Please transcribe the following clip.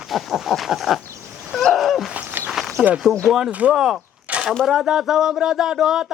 કે તું કોણ છો? અમરાજા સૌ અમરાજા ડોહા.